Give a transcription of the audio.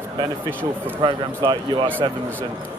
Beneficial for programs like UR7s and